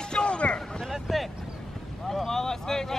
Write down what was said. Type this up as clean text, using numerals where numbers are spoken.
Shoulder. Celeste.